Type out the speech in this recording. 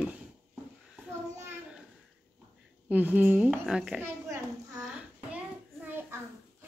Okay. My grandpa, my uncle.